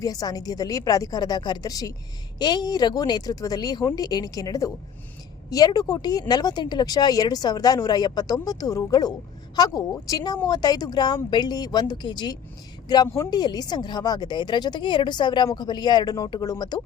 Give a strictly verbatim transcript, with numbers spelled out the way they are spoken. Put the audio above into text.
ದಿವ್ಯ ಸಾನ್ನಿಧ್ಯದಲ್ಲಿ ಪ್ರಾಧಿಕಾರದ ಕಾರ್ಯದರ್ಶಿ ಎಇ ರಘು ನೇತೃತ್ವದಲ್ಲಿ ಹುಂಡಿ ಎಣಿಕೆ ನಡೆದು ಎರಡು ಕೋಟಿ ನಲವತ್ತೆಂಟು ಲಕ್ಷ ಎರಡು ಸಾವಿರದ ನೂರ ಎಪ್ಪತ್ತೊಂಬತ್ತು ರುಗಳು ಹಾಗೂ ಚಿನ್ನ ಮೂವತ್ತೈದು ಗ್ರಾಂ, ಬೆಳ್ಳಿ ಒಂದು ಕೆಜಿ ಗ್ರಾಂ ಹುಂಡಿಯಲ್ಲಿ ಸಂಗ್ರಹವಾಗಿದೆ. ಇದರ ಜೊತೆಗೆ ಎರಡು ಸಾವಿರ ಮುಖಬೆಲೆಯ ಎರಡು ನೋಟುಗಳು ಮತ್ತು.